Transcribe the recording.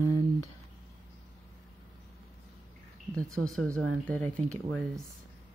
And that's also zoanthid. I think it was